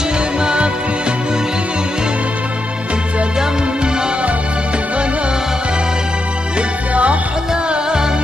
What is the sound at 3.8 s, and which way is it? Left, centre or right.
Music, right.